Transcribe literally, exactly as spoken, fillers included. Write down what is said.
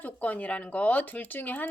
조건이라는 거 둘 중에 하나.